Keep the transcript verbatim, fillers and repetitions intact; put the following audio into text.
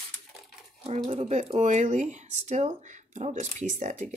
We're a little bit oily still, but I'll just piece that together.